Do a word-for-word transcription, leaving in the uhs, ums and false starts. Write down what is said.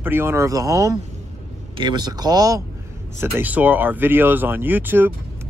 Property owner of the home gave us a call, said they saw our videos on YouTube.